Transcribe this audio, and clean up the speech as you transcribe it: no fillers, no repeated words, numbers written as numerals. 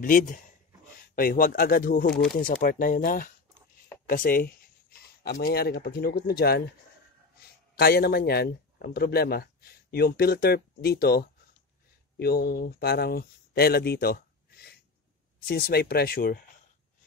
Bleed. Okay, huwag agad huhugutin sa part na yun ha. Kasi, ang mangyayari kapag hinugot mo dyan, kaya naman yan. Ang problema, yung filter dito, yung parang tela dito, since may pressure,